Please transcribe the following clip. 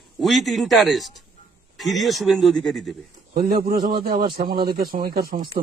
With interest ফিরিয়ে শুভেন্দু অধিকারী দেবে। হলদিয়া পুরসভাতে আবার শ্যামলা লেকের সময়কার সমস্ত।